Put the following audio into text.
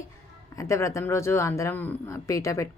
అయితే వ్రతం రోజు అందరం పీట.